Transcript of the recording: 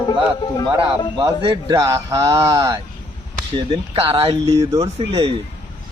তোমার আব্বা যে ডাহায়, সেদিন কারাইলি ধরছিলে।